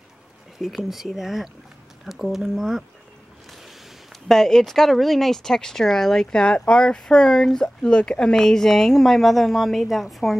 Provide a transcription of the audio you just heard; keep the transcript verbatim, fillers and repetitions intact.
If you can see that, a golden mop. But it's got a really nice texture. I like that. Our ferns look amazing. My mother-in-law made that for me.